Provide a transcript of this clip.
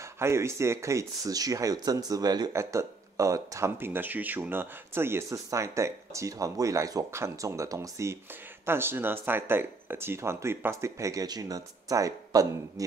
还有一些可以持续还有增值 value added 产品的需求呢，这也是 Sidec 集团未来所看重的东西。但是呢，Sidec 集团对 plastic packaging 呢，在本年。